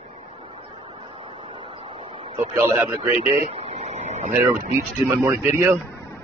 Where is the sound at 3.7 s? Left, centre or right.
Right.